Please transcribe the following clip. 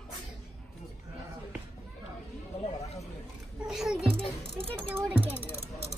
We can do it again.